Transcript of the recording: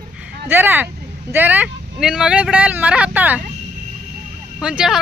ಜರ ಜರ ನಿನ್ ಮಗಳು ಬಿಡ, ಅಲ್ಲಿ ಮರ ಹತ್ತಾಳ ಹುಂಚೆ.